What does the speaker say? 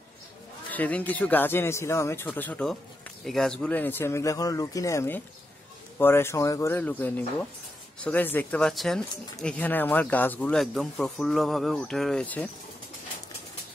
সেদিন কিছু গাছ এনেছিলাম আমি, ছোট ছোট এই গাছগুলো এনেছি আমি, এগুলো এখনো লুকিয়ে নেই, আমি পরে সময় করে লুকিয়ে নিব। সো গাইস দেখতে পাচ্ছেন এখানে আমার গাছগুলো একদম প্রফুল্লভাবে উঠে রয়েছে।